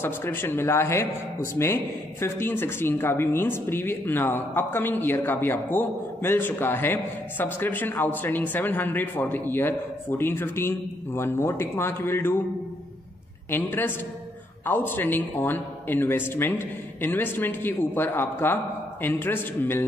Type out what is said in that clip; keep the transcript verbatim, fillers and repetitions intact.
Subscription मिला है उसमें फिफ्टीन सिक्सटीन का भी means previous upcoming year का भी आपको मिल चुका है। Subscription outstanding seven hundred for the year fourteen fifteen, one more tick mark will do. Interest outstanding on investment, investment के ऊपर आपका इंटरेस्ट मिलना।